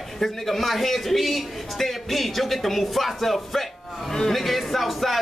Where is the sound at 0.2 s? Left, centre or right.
Centre.